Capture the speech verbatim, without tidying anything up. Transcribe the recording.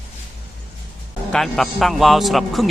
การปรับตั้งวาล์วสำหรับเครื่อง